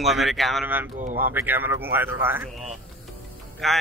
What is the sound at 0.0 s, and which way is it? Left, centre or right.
A man's voice, centre.